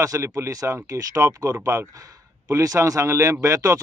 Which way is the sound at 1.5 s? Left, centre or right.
Right.